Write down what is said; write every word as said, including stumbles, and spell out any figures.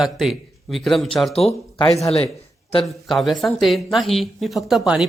लागते. विक्रम विचारतो, काय झालंय? तर काव्या सांगते, नाही, मी फक्त पाणी.